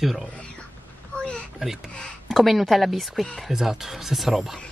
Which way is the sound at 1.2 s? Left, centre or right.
Left.